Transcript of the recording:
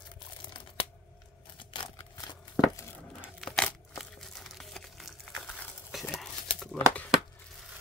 Okay, let's take a look.